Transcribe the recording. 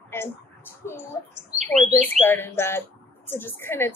and 2 for this garden bed to just kind of